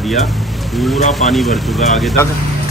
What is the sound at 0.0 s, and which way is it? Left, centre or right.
Speech, centre.